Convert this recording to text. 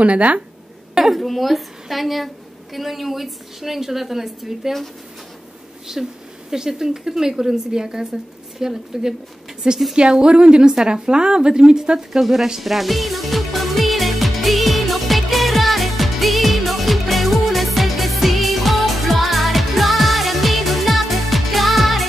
Bună, da? Frumos, Tania, că nu ne uiți și noi niciodată nu te uităm. Și te așteptăm cât mai curând să vii acasă, să fii alături de noi. Să știți că ea oriunde nu s-ar afla, vă trimite toată căldura și dragostea. Vino după mine, vino pe cărare, vino împreună să găsim o floare, floarea minunată care